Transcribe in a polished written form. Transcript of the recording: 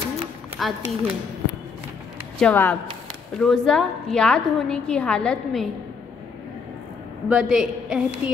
आती है? जवाब: रोज़ा याद होने की हालत में बद।